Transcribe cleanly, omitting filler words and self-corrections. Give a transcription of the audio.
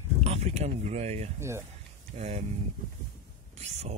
African grey. Yeah. So.